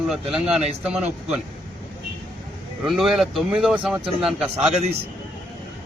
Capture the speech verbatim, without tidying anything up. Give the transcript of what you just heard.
తెలంగాణ ఇస్తామని ఒప్పుకొని రెండు వేల తొమ్మిదవ సంవత్సరం దానికి సాగదీసి.